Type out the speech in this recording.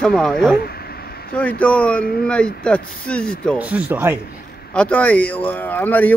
様よ。はい。それと今言ったツツジと。ツツジと、はい。あとはあまり。